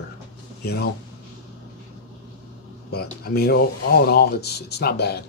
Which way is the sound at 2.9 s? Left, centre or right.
Left.